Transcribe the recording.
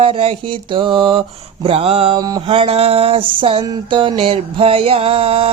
रहितो ब्राह्मणाः सन्तु निर्भयाः।